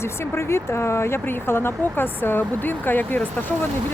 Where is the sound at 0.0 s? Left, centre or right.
Left.